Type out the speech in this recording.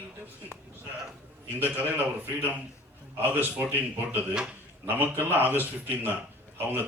Sir, இந்த கதையில் அவர் freedom August 14 போட்டது. நமக்கெல்லாம் ஆகஸ்ட் 15 தான். அவங்க.